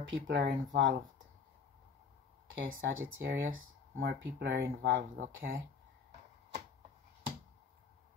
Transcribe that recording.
People are involved. Okay, Sagittarius, more people are involved, okay?